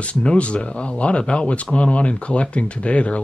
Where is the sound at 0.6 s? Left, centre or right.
Left.